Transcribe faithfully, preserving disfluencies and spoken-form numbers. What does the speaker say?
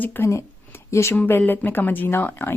Hani yaşımı belli etmek amacıyla.